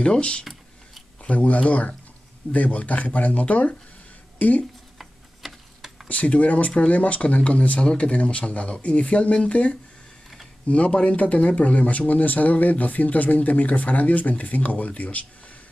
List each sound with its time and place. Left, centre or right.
0.0 s speech: left
4.9 s tick-tock: centre
6.0 s speech: left